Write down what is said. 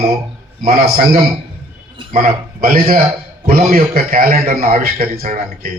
మన సంఘం, మన బలిజ కులం యొక్క క్యాలెండర్ను ఆవిష్కరించడానికి.